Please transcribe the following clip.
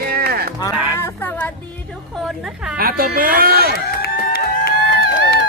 สวัสดีทุกคนนะคะ อ่ะตบมือ